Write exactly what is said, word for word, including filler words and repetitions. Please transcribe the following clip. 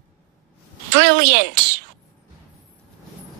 Brilliant.